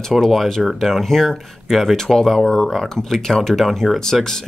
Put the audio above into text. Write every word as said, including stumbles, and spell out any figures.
Totalizer down here. You have a twelve hour uh, complete counter down here at six.